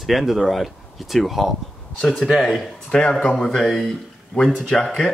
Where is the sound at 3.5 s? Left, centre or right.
Centre.